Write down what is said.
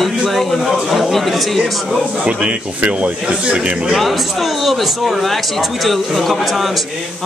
League play, and we need to continue this. What did the ankle feel like as the game was going? It was still a little bit sore. I actually tweaked it a couple times.